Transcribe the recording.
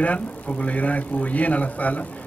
Coco Legrand estuvo llena la sala.